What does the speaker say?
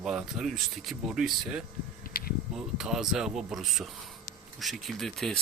Bağlantıları. Üstteki boru ise bu taze hava borusu. Bu şekilde.